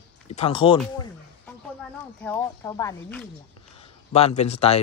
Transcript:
พังโคน พังโคนว่าน้องแถวบ้านไอ้วี่เนี่ย บ้านเป็นสไตล์